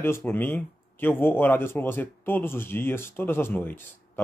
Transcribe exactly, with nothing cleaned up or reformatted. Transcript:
Deus por mim, que eu vou orar a Deus por você todos os dias, todas as noites. Tá?